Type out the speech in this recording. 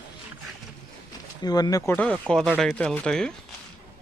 ఇవన్నీ కూడా కోదాడ అయితే వెళ్తాయి.